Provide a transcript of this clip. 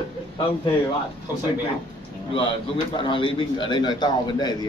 Không thề bạn. Không sợ béo. Đùa, không biết bạn Hoàng Lê Minh ở đây nói to vấn đề gì.